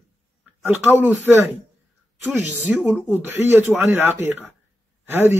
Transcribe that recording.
القول الثاني: تجزئ الأضحية عن العقيقة. هذه.